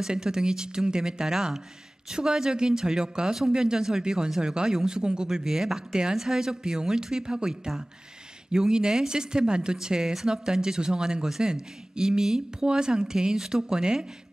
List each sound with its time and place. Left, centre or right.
0.0 s speech: centre